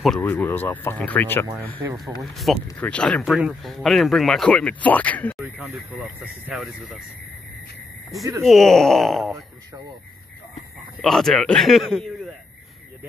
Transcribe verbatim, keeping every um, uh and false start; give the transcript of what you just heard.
What are we wheels are fucking creature. My Fucking creature. I didn't bring I didn't bring my equipment. Fuck. We can't do pull-ups. That's just how it is with us. Whoa. Oh damn it. Look at that.